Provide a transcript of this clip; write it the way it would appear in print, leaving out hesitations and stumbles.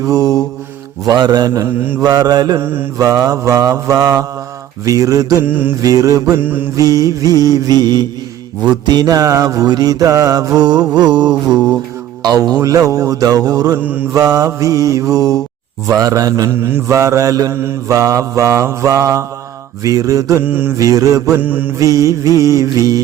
വു വറനുൻ വറലുൻ വാ വാ വാ വിറുദുൻ വിറുബുൻ V V V വുതിന വുരിദ വു വു വു ഔലൗ ദൗറുൻ വാ വി വു വറനുൻ വറലുൻ വാ വാ വാ വിറുദുൻ വിറുബുൻ V V V.